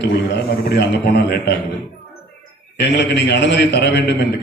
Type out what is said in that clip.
கொள்கிறார். மறுபடியும் அங்கே போனால் லேட் ஆகுது. எங்களுக்கு நீங்கள் அனுமதி தர வேண்டும் என்று.